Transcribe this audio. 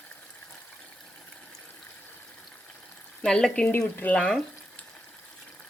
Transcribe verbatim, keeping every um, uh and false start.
நல்லா கிண்டி விட்டுடலாம்.